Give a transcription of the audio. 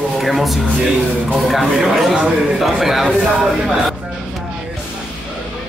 Qué emoción. Con cambio. Todo pegado.